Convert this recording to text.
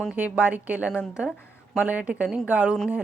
मग हे बारीक केल्यानंतर मला या ठिकाणी गाळून घ्यायला.